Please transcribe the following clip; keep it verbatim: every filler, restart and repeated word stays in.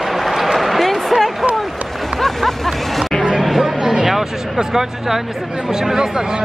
pięć sekund! Miało się szybko skończyć, ale niestety musimy zostać.